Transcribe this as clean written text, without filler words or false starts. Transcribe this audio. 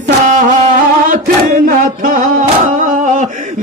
साथ न था।